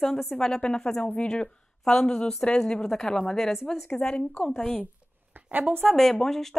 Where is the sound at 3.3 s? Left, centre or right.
Centre.